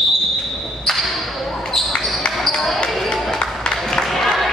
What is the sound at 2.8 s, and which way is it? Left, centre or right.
Basketball bounce, centre.